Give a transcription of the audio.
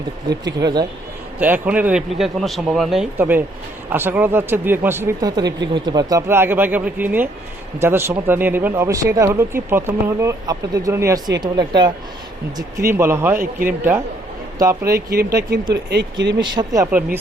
Replica হয়ে যায়। তো এখন এটা রেপ্লিকার কোনো সম্ভাবনা নেই, তবে আশা করা যাচ্ছে 2-1 মাসের ভিতরে হয়তো রেপ্লিকা হতে পারে। তো আপনারা আগে ভাগে আপনি কিনে নিয়ে যাদের ক্ষমতা নিয়ে নেবেন। অবশ্যই এটা হলো কি, প্রথমে হলো আপনাদের জন্য নিয়ে আসছি, এটা হলো একটা যে ক্রিম বলা হয়, এই ক্রিমটা। তো আপনার এই ক্রিমটা কিন্তু এই ক্রিমের সাথে আপনার মিক্স।